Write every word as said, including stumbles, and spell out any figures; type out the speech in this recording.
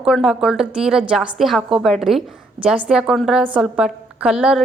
ಹಾಕೊಂಡು ಹಾಕೊಳ್ರಿ, ತೀರಾ ಜಾಸ್ತಿ ಹಾಕೋಬೇಡ್ರಿ. ಜಾಸ್ತಿ ಹಾಕೊಂಡ್ರೆ ಸ್ವಲ್ಪ ಕಲರ್.